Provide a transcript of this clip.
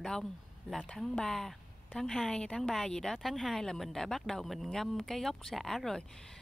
Đông là tháng 3, tháng 2 hay tháng 3 gì đó, tháng 2 là mình đã bắt đầu mình ngâm cái gốc sả rồi.